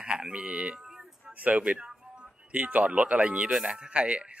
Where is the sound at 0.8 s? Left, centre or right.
Centre.